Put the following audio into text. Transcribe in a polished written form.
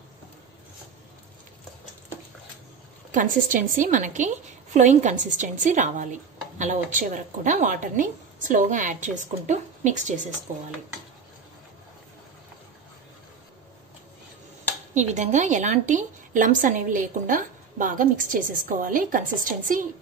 Consistency మనకి flowing consistency రావాలి. అలా వచ్చే వరకు కూడా వాటర్ని స్లోగా యాడ్ చేసుకుంటూ మిక్స్ చేసేసుకోవాలి. ఈ విధంగా ఎలాంటి లమ్స్ అనేవి లేకుండా బాగా మిక్స్ చేసేసుకోవాలి. కన్సిస్టెన్సీ.